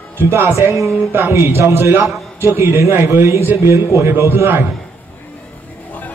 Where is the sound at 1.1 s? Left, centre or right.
Right.